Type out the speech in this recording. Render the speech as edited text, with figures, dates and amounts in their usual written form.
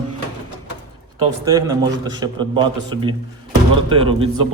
Хто встигне, можете ще придбати собі квартиру від забудовника.